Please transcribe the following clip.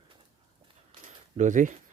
ดูสิ